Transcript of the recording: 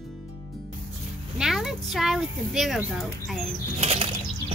Now let's try with the bigger boat I have made.